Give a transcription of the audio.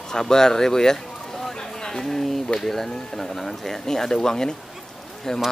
Sabar ya Bu ya. Ini buat Dela nih kenang-kenangan saya. Nih ada uangnya nih.